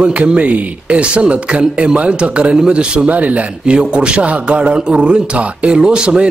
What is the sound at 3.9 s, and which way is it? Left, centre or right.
Speech, right.